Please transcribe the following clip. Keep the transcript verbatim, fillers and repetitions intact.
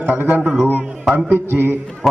తల్లిదండ్రులు పంపించి.